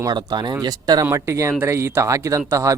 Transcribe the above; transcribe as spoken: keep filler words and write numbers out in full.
ಮಾಡುತ್ತಾನೆ. ಎಷ್ಟರ ಮಟ್ಟಿಗೆ ಅಂದ್ರೆ ಈತ ಹಾಕಿದಂತಹ.